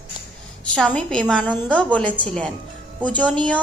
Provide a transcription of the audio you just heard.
স্বামী প্রেমানন্দ বলেছিলেন, পূজনীয়।